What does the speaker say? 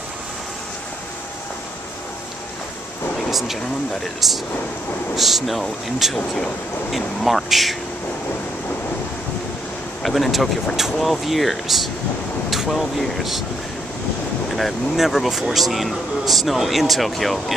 Ladies and gentlemen, that is snow in Tokyo in March. I've been in Tokyo for 12 years. 12 years. And I've never before seen snow in Tokyo.